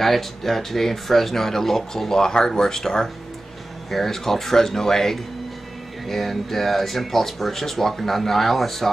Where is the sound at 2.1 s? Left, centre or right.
Left.